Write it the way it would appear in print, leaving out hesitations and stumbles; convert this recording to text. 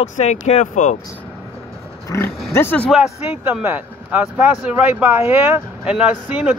Folks ain't kinfolks. This is where I seen them at. I was passing right by here and I seen a